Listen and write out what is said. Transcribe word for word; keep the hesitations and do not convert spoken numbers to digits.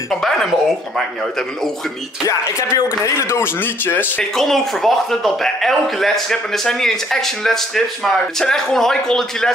Kan bijna in mijn oog, maar maakt niet uit, hebben mijn ogen niet. Ja, ik heb hier ook een hele doos nietjes. Ik kon ook verwachten dat bij elke ledstrip, en dit zijn niet eens Action ledstrips, maar het zijn echt gewoon high quality.